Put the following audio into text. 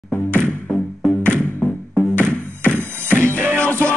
(no speech)